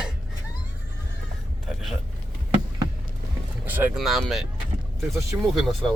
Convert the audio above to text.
Także żegnamy. Ty, coś ci muchy nasrały.